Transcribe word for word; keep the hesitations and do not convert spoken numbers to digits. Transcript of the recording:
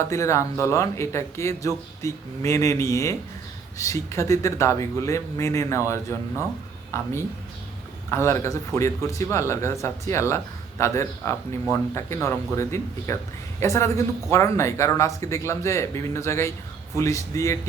বাতিলের আন্দোলন, এটাকে যৌক্তিক মেনে নিয়ে শিক্ষার্থীদের দাবিগুলো মেনে নেওয়ার জন্য আমি আল্লাহর কাছে ফরিয়াদ করছি বা আল্লাহর কাছে চাচ্ছি, আল্লাহ তাদের আপনি মনটাকে নরম করে দিন। ঠিক আছে, এছাড়া তো কিন্তু করার নাই, কারণ আজকে দেখলাম যে বিভিন্ন জায়গায় পুলিশ দিয়ে।